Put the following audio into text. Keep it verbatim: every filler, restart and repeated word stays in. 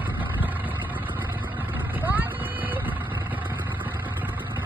Bonnie!